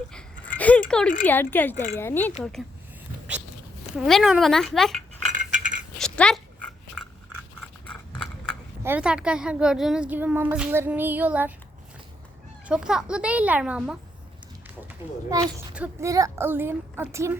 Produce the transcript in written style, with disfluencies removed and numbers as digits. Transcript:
Korkuyor arkadaşlar ya. Niye korkuyor? Ver onu bana. Ver. Şşt, ver. Evet arkadaşlar, gördüğünüz gibi mamalarını yiyorlar. Çok tatlı değiller mi ama? Ben şu çöpleri alayım, atayım.